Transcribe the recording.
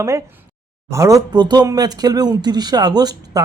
ভারত প্রথম ম্যাচ খেলবে 29শে আগস্ট।